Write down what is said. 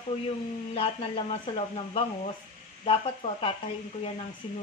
Po yung lahat ng laman sa loob ng bangus, dapat po tatahiin ko yan ng